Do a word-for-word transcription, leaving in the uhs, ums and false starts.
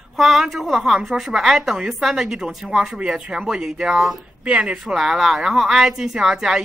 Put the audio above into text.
画完之后的话，我们说是不是 i 等于三的一种情况，是不是也全部已经遍历出来了？然后 i 进行加一。